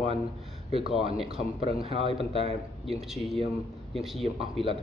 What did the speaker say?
ន់ឬក៏អ្នកខំប្រឹងហើយប៉ុន្តែយើងព្យាយាមអស់ពីលទ្ធ។